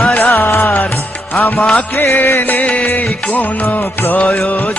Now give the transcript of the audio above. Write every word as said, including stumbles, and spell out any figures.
আর আমাকে নেই কোনো প্রয়োজন।